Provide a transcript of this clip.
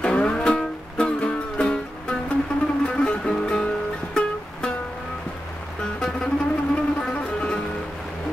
(no speech)